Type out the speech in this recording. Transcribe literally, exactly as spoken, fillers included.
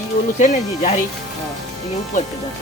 ઓલું છે ને જે જારી, એની ઉપર છે.